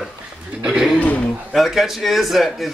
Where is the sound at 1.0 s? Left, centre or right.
Left.